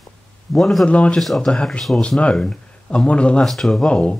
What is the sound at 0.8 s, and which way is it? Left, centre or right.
Speech, centre.